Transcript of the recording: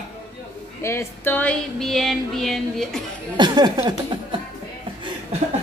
Estoy bien, bien, bien.